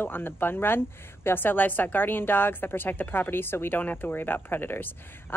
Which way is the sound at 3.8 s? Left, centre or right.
Left.